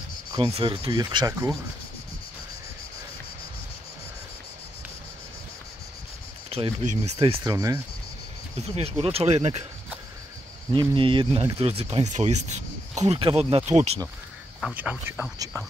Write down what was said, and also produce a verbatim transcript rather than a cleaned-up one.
Koncertuje w krzaku. Wczoraj byliśmy z tej strony. Jest również uroczo, ale jednak niemniej jednak, drodzy Państwo, jest kurka wodna tłoczno. Auć, auć, auć, auć.